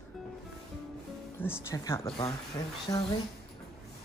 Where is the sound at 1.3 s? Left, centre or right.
Centre.